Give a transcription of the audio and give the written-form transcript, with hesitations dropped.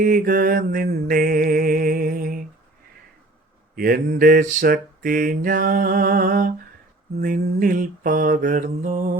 നിന്നെ, എന്റെ ശക്തി ഞാൻ നിന്നിൽ പകർന്നു.